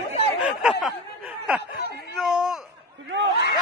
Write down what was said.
No.